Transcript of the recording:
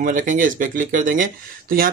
रखेंगे, इस पर क्लिक कर देंगे। तो यहाँ।